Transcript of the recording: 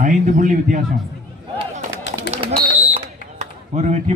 5 புள்ளி வித்தியாசம். ஒரு வெற்றி.